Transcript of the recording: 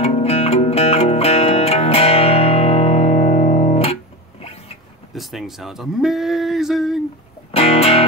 This thing sounds amazing.